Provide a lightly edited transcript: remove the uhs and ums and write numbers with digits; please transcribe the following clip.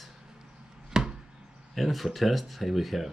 And for test, we have